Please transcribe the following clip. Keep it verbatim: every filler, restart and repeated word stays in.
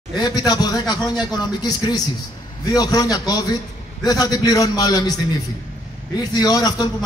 Έπειτα από δέκα χρόνια οικονομικής κρίσης, δύο χρόνια COVID, δεν θα την πληρώνουμε άλλο εμείς την ύφη. Ήρθε η ώρα αυτών που